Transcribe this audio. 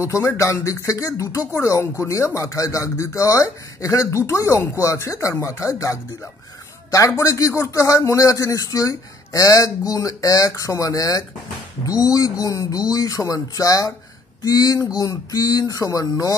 প্রথমে ডান দিক থেকে দুটো করে অঙ্ক নিয়ে মাথায় দাগ দিতে হয়। এখানে দুটোই অঙ্ক আছে, তার মাথায় দাগ দিলাম। তারপরে কি করতে হয় মনে আছে নিশ্চয়ই? 1 গুণ 1 সমান 1, 2 গুণ 2 সমান 4, 3 গুণ 3 সমান 9।